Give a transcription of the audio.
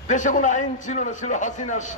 দেশে কোনো আইন ছিল না, ছিল হাসিনার।